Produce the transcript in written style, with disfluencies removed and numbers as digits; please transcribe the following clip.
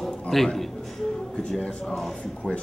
Thank you. Could you ask a few questions?